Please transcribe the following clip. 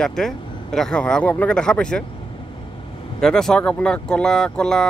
ইয়াতে ৰখা হয়। আৰু আপোনালোকে দেখা পাইছে, ইয়াতে চাওক আপোনাৰ ক'লা ক'লা।